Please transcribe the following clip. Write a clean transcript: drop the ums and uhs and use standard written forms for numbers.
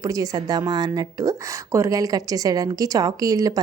ఎప్పుడు చేసేద్దామా అన్నట్టు కూరగాయలు కట్ చేసేయడానికి చాకీలు.